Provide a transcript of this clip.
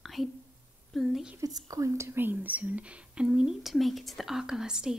I believe it's going to rain soon, and we need to make it to the Akkala